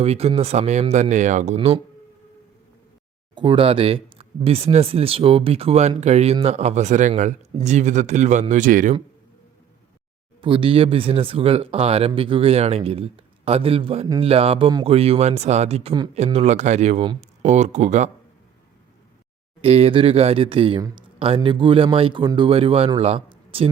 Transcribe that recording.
ഭവിക്കുന്ന സമയം തന്നെയാകുന്നു. കൂടാതെ ബിസിനസ്സിൽ ശോഭിക്കുവാൻ കഴിയുന്ന അവസരങ്ങൾ ജീവിതത്തിൽ വന്നുചേരും. പുതിയ ബിസിനസ്സുകൾ ആരംഭിക്കുകയാണെങ്കിൽ അതിൽ വൻ ലാഭം കൊയ്യുവാൻ സാധിക്കും എന്നുള്ള കാര്യവും ഓർക്കുക. ഏതൊരു കാര്യത്തെയും അനുകൂലമായി കൊണ്ടുവരുവാനുള്ള.